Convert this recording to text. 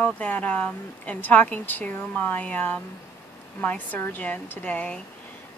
That in talking to my surgeon today,